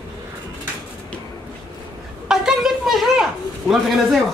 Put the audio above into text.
I can make my hair. Unatengenezewa.